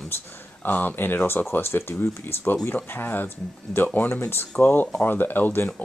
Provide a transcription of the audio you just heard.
And it also costs 50 rupees. But we don't have the Ornament Skull or the Eldin